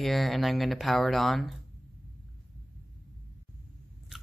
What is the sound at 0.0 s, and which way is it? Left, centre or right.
Speech, centre.